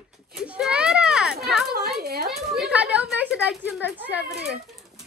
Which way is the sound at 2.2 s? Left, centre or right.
Centre.